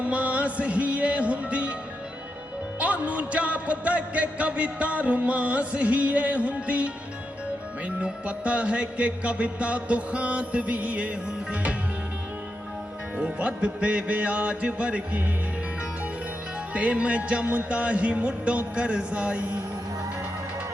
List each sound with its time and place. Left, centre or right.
0.0 s music: right
2.7 s music: right
13.1 s music: centre
16.7 s music: right